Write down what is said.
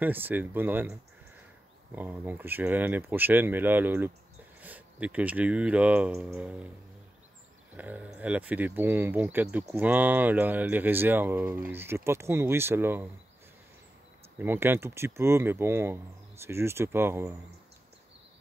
C'est une bonne reine. Bon, donc je verrai l'année prochaine, mais là, dès que je l'ai eu, là, elle a fait des bons bons cadres de couvain. Là, les réserves, je n'ai pas trop nourri celle-là. Il manquait un tout petit peu, mais bon, c'est juste par.